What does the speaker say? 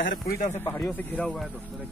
शहर पूरी तरह से पहाड़ियों से घिरा हुआ है दोस्तों।